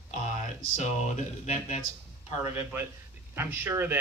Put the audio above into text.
So that's part of it, but I'm sure that.